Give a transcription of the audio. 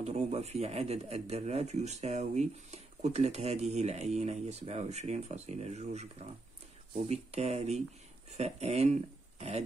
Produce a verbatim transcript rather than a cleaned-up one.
مضروبة في عدد الذرات يساوي كتلة هذه العينة هي سبعة وعشرين فاصلة جوج غرام، وبالتالي فإن.